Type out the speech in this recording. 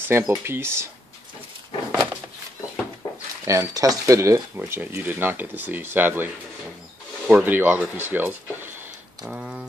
Sample piece and test fitted it, which you did not get to see, sadly. Poor videography skills.